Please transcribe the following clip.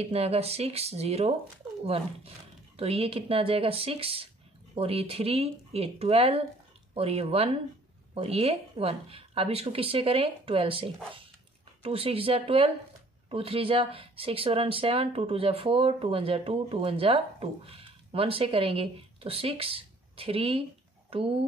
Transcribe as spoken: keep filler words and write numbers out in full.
कितना आएगा? Six zero one. तो ये कितना आ जाएगा? सिक्स, और ये थ्री, ये ट्वेल्व, और ये वन, और ये वन। अब इसको किससे करें? ट्वेल्व से। टू सिक्स जा twelve, to three जा सिक्स और one seven, to to जा four, to one जा to, to one जा टू। वन से करेंगे तो six three to.